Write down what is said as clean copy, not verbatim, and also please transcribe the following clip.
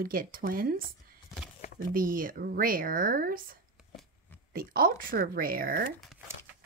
Get twins, the rares, the ultra rare,